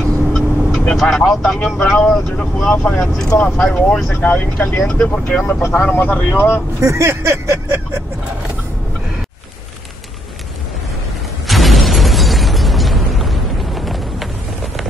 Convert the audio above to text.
De parado también bravas. Yo le jugaba a Fabiancito a 5-0 y se quedaba bien caliente porque yo me pasaba nomás arriba.